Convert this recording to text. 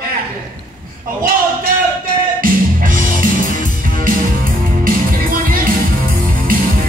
Yeah. A 1, 2, 3. Anyone yet?